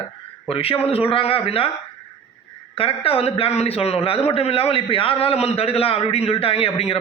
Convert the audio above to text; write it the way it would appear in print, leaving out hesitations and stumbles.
ஒரு விஷயம் வந்து சொல்கிறாங்க அப்படின்னா கரெக்டாக வந்து பிளான் பண்ணி சொல்லணும்ல. அது மட்டும் இல்லாமல் இப்போ யாருனாலும் வந்து தடுக்கலாம் அப்படி இப்படின்னு சொல்லிட்டாங்க அப்படிங்கிற.